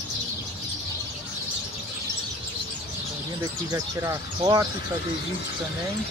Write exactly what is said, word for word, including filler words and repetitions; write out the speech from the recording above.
Estão vindo aqui já tirar foto e fazer vídeo também.